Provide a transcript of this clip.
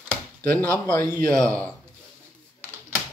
Dann haben wir hier.